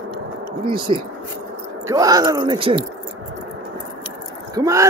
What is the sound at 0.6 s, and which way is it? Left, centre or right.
Speech, centre.